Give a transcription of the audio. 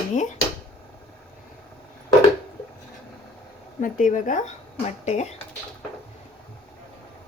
ಮತ್ತು ಇವಾಗ ಮೊಟ್ಟೆ.